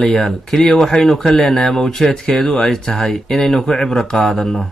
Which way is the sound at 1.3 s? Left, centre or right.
Left.